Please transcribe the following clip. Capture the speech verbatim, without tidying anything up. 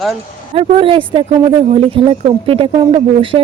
তারপর গাইস দেখো, আমাদের হোলি খেলা কমপ্লিট। এখন আমরা বসে।